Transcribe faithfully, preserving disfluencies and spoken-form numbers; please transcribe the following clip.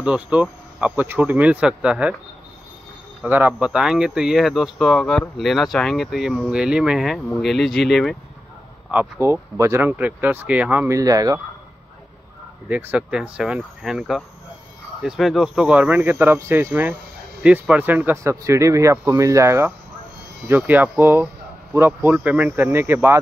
दोस्तों आपको छूट मिल सकता है अगर आप बताएंगे तो। ये है दोस्तों, अगर लेना चाहेंगे तो ये मुंगेली में है, मुंगेली ज़िले में आपको बजरंग ट्रैक्टर्स के यहाँ मिल जाएगा। देख सकते हैं सेवन फैन का। इसमें दोस्तों गवर्नमेंट की तरफ से इसमें तीस परसेंट का सब्सिडी भी आपको मिल जाएगा, जो कि आपको पूरा फुल पेमेंट करने के बाद।